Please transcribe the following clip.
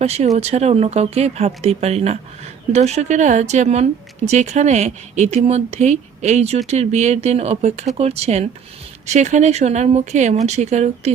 পাশে ও ছাড়া অন্য কাউকে ভাবতেই পারি না। দর্শকেরা যেমন যেখানে ইতিমধ্যেই এই জুটির বিয়ের দিন অপেক্ষা করছেন, সেখানে সোনার মুখে এমন স্বীকারোক্তি।